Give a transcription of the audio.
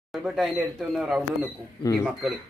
അതിന്റെ അടുത്തൊന്ന് റൗണ്ട് നിൽക്കും ഈ മക്കള്.